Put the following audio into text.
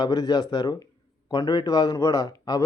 అభివృద్ధి చేస్తారు. కొండవీటి వాగును కూడా.